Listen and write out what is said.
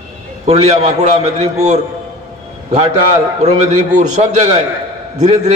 পুরুলিয়া, বাঁকুড়া, মেদিনীপুর, ঘাটাল, পূর্ব মেদিনীপুর, সব জায়গায় ধীরে ধীরে।